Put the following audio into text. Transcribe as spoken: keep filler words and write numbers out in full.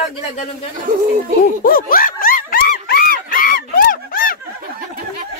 Ginaganon ka tapos hindi.